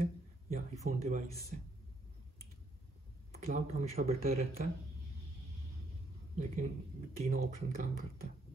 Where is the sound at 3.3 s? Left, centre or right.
Right.